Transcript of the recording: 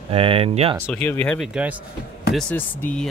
And yeah, so here we have it, guys. This is the